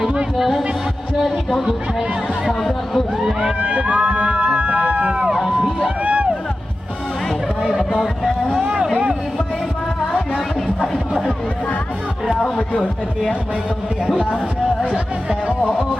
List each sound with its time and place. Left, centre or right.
0.0 s music: right
0.3 s speech: centre
3.4 s a sound: right
5.2 s crowd: centre
6.0 s music: right
8.6 s a sound: right
12.4 s speech: left
14.9 s music: right
15.6 s speech: left